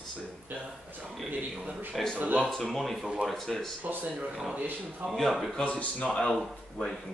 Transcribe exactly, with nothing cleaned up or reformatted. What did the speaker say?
Yeah, it's a hundred eighty quid or something. It's a lot of money for what it is. Plus then your accommodation on top of Yeah, because it's not held where you can.